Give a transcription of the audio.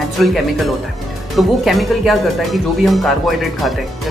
Natural chemical होता है। तो वो केमिकल क्या करता है कि जो भी हम कार्बोहाइड्रेट खाते हैं।